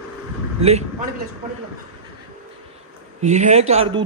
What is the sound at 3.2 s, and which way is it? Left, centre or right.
Speech, right.